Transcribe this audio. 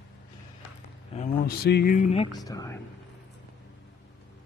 And we'll see you next time.